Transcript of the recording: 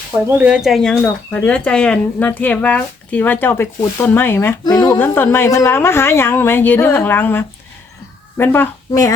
ข่อยบ่เหลือใจหยังดอกข่อยเหลือใจอันนาเทพว่าที่ว่าเจ้าไปขูดต้นไม้ไหมไปรูปน้ำต้นไม้เพิ่นว่ามาหาหยังไหมยืนอยู่ข้างหลังไหม แม่นบ่ แม่